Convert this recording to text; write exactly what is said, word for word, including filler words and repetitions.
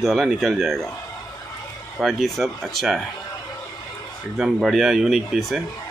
वाला निकल जाएगा, बाकी सब अच्छा है, एकदम बढ़िया यूनिक पीस है।